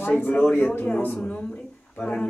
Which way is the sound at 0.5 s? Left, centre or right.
Left.